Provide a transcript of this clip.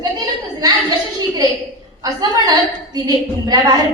तुझला यश रे, असं म्हणत तिने उंबऱ्याबाहेर.